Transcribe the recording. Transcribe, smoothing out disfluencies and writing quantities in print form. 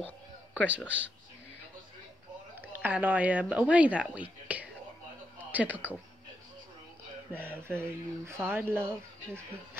Christmas. And I am away that week. Typical. Wherever you find love.